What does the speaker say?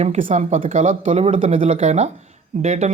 కిసాన్ పథకాల తొలి విడత నిధులకైనా డేటాను.